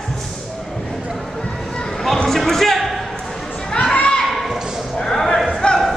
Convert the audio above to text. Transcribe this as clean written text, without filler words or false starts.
Come on, push it, push it!